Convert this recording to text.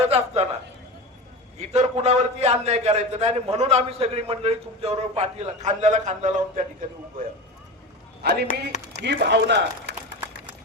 असताना इतर कुणावरती अन्याय करायचा नाही आणि म्हणून आम्ही सगळी मंडळी तुमच्याबरोबर पाठीला खांद्याला खांदा लावून त्या ठिकाणी उभे आहोत. आणि मी ही भावना.